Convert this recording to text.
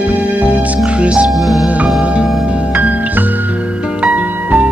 It's Christmas.